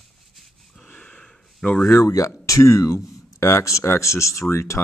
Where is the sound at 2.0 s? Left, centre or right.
Left.